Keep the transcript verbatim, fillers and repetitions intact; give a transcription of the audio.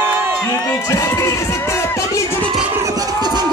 Public सकते हैं, public Jitu Chaudhary को बहुत पसंद।